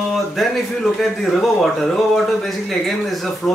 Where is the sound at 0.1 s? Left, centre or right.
Centre.